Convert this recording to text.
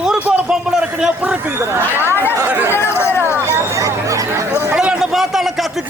ஊருக்கு ஒரு பொம்பளை இருக்குன்னு எப்படி இருக்குங்கிற என்ன பார்த்தாலும் கத்து.